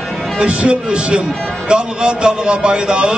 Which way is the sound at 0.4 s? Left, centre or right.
Centre.